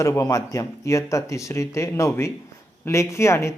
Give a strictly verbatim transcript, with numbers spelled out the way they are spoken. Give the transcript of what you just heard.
सर्व माध्यम, इयत्ता तिसरी ते नववी, लेखी आणि.